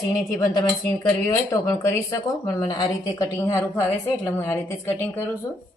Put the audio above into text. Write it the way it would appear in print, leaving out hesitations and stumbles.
સીણીથી પણ તમે સીણ કરવી હોય તો પણ કરી શકો, પણ મને આ રીતે કટિંગ સારું ફાવે છે એટલે હું આ રીતે જ કટિંગ કરું છું.